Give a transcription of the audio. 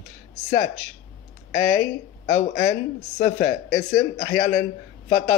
Such، A أو an، صفة، اسم، أحيانا فقط.